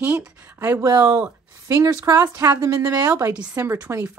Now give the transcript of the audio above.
I will, fingers crossed, have them in the mail by December 21st.